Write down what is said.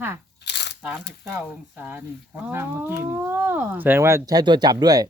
ค่ะ 39 องศานี่ฮดน้ำเมื่อกี้นี่ แสดงว่าใช้ตัวจับด้วย